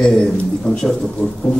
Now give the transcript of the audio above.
Di concerto col Comune.